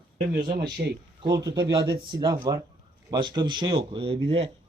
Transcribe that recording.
Göremiyoruz ama şey, koltukta bir adet silah var. Başka bir şey yok. Bir de.